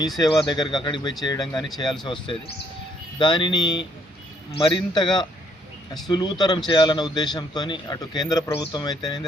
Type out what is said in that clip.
మీ సేవ దగ్గరికి అక్కడికి పోయి చేయడం కానీ చేయాల్సి వస్తుంది. దానిని మరింతగా సులువుతరం చేయాలన్న ఉద్దేశంతో అటు కేంద్ర ప్రభుత్వం అయితేనేది,